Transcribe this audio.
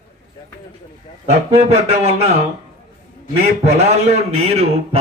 తక్కువ పడడం వలన మీ పొలాల్లో నీరు.